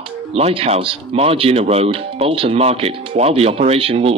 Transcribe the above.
Lighthouse, Margina Road, Bolton Market, while the operation will